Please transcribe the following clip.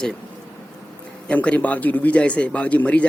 છે. એમ કરી બાવજી ડૂબી જાય છે, બાવજી મરી જાય.